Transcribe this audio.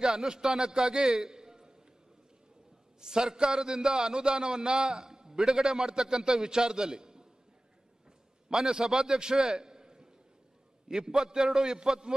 ಅನುಷ್ಠಾನಕ್ಕಾಗಿ ಸರ್ಕಾರದಿಂದ ಅನುದಾನವನ್ನ ಬಿಡುಗಡೆ ಮಾಡ್ತಕ್ಕಂಥ ವಿಚಾರದಲ್ಲಿ ಮಾನ್ಯ ಸಭಾಧ್ಯಕ್ಷರೇ, 22-23.